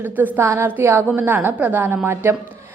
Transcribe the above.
സ്ഥാനാർത്ഥിയാകുമെന്നാണ് പ്രധാന മാറ്റം.